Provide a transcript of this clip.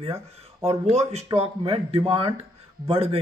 लिया और वो स्टॉक में डिमांड बढ़ गई।